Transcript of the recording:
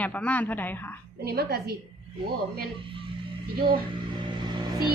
ประมาณเท่าใดคะ อันนี้มันก็สิโอ้แม่นสิอยู่